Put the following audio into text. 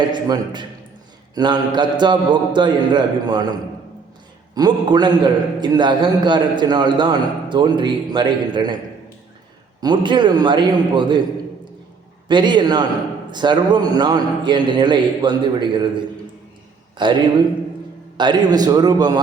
Attachment, நான் கர்த்தா போக்தா என்ற அபிமானம். முக்குணங்கள் இந்த அகங்காரத்தினால்தான் தோன்றி மறைகின்றன. முற்றிலும் மறையும் போது பெரிய நான், சர்வம் நான் என்ற நிலை வந்துவிடுகிறது. அறிவு அறிவு சொரூபமாக.